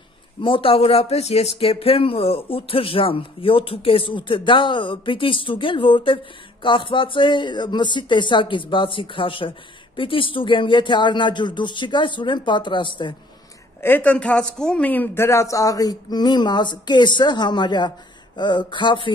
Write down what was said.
Մոտավորապես ես կեփեմ 8 ժամ, 7.5-8, դա պիտի ստուգել, որովհետև կախված է մսի տեսակից, բացի քաշը։ Պիտի ստուգեմ, եթե արնաջուր դուրս չի գալիս, ուրեմն պատրաստ է։ Այդ ընթացքում իմ դրած աղի մի մաս, կեսը համարյա քաֆի։